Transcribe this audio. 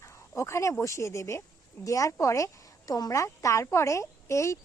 ওখানে বসিয়ে দেবে। দেওয়ার পরে তোমরা তারপরে এই